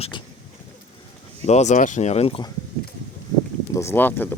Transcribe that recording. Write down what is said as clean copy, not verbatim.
До завершення ринку, до Злати, до